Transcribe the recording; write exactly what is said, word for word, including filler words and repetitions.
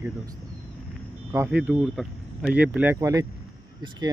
ये दोस्तों काफ़ी दूर तक। और ये ब्लैक वाले इसके।